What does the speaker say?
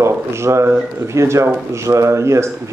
Że wiedział, że jest.